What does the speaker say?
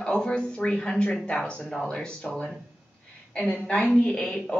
over $300,000 stolen. And in 98,